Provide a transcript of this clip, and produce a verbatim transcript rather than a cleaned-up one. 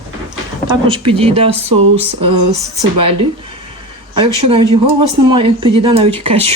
Також підійде соус е, сацебелі. А якщо навіть його у вас немає, підійде навіть кетчуп.